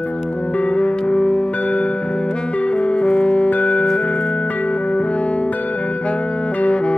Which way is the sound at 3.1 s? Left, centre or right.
Centre.